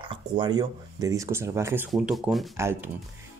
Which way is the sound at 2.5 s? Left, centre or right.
Centre.